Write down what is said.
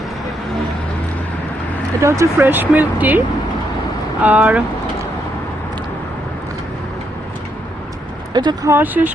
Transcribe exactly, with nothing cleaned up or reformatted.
এটা হচ্ছে fresh milk tea, আর এটা খাওয়া শেষ।